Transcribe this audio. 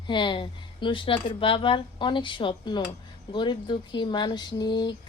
হ্যাঁ, নুসরাতের বাবার অনেক স্বপ্ন, গরিব দুঃখী মানুষ নিয়ে।